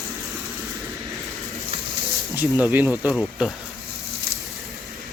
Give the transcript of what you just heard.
जी नवीन होतं रोपटं.